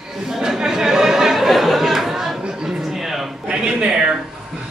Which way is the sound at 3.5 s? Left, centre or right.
Right.